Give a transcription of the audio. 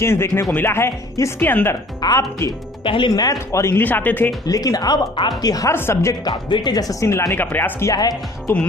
Change देखने को मिला है। इसके अंदर आपके पहले मैथ और इंग्लिश आते थे, लेकिन अब आपके हर सब्जेक्ट का वेटेज एसएससी ने लाने का प्रयास किया है। तो।